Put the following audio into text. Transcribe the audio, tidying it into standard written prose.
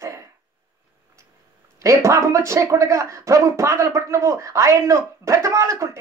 ఏ పాపము చేయకుండా ప్రభు పాదాలు పట్టి నువ్వు ఆయన్ను బ్రతిమాలుకుంటే.